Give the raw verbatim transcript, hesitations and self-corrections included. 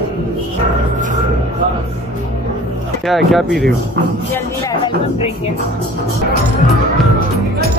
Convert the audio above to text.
क्या है, क्या पी रही हो? जलजीरा welcome drink है।